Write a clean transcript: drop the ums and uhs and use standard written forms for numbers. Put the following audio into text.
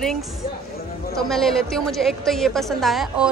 Rings तो मैं ले लेती हूँ, मुझे एक तो ये पसंद आया और।